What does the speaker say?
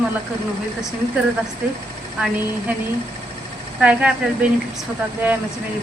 मला करणं होईल तसे मी करत असते. आणि ह्यानी काय काय आपल्याला बेनिफिट्स होतात व्यायामाचे.